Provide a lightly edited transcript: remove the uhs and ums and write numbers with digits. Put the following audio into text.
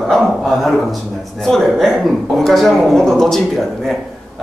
かな、もう。あ、なるかもしれないですね。そうだよね。うん。昔はもう本当ドチンピラでね。